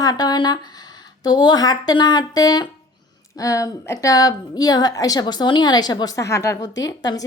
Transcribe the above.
হাঁটা হয় না। তো ও হাঁটতে না হাঁটতে একটা ইয়ে আইসা পড়ছে, অনীহার আইসা পড়ছে হাঁটার প্রতি। তো আমি।